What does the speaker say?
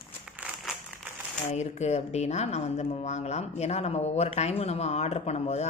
இருக்குது அப்படின்னா நான் வந்து நம்ம வாங்கலாம். ஏன்னா நம்ம ஒவ்வொரு டைமும் நம்ம ஆர்டர் பண்ணும்போது.